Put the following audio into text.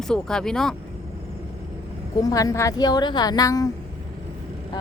สุขค่ะพี่น้อง กุมพันพาเที่ยวเด้อค่ะ นั่ง